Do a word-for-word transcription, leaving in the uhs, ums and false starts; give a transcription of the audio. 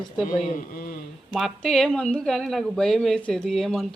చూస్తే భయం. మా అత్త ఏమందు కానీ నాకు భయం వేసేది, ఏమంటుంది.